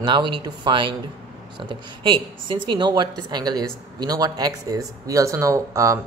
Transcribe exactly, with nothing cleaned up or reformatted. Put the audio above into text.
Now we need to find something. Hey, since we know what this angle is, we know what x is, we also know um,